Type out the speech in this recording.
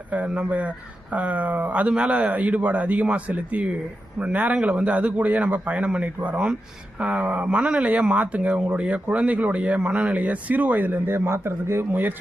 நம்ம அது மேலே ஈடுபாடு அதிகமாக செலுத்தி நேரங்களை வந்து அது கூடயே நம்ம பயணம் பண்ணிட்டு வரோம். மனநிலையை மாற்றுங்க. உங்களுடைய குழந்தைகளுடைய மனநிலையை சிறு வயதுலேருந்தே மாற்றுறதுக்கு முயற்சி.